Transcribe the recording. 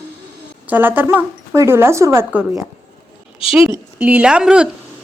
चला तर मग व्हिडिओला सुरुवात करूया. श्री लीलामृत.